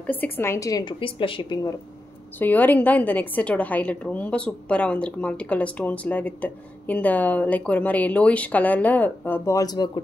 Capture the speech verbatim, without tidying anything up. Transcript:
Six ninety nine rupees plus shipping வரும். So earring தான் இந்த நெக் செட்டோட ஹைலைட். ரொம்ப சூப்பராக வந்திருக்கு. மல்டி கலர் ஸ்டோன்ஸில் வித் இந்த லைக் ஒரு மாதிரி எல்லோயிஷ் கலரில் பால்ஸ் ஒர்க்.